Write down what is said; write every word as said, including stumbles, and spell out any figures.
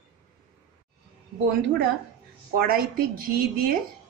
বন্ধুরা, কড়াইতে ঘি দিয়ে।